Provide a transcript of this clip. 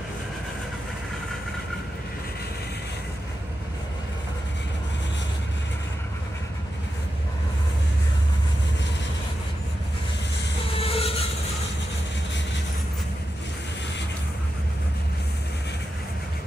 (no speech)